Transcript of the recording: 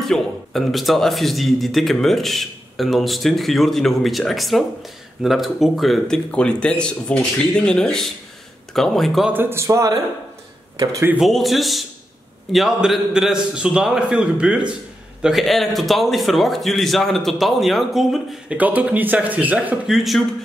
Jongen. En bestel even die dikke merch. En dan steunt je Jordi nog een beetje extra. En dan heb je ook dikke kwaliteitsvolle kleding in huis. Het kan allemaal geen kwaad, hè. Het is waar, hè. Ik heb twee vogeltjes. Ja, er is zodanig veel gebeurd dat je eigenlijk totaal niet verwacht. Jullie zagen het totaal niet aankomen. Ik had ook niets echt gezegd op YouTube.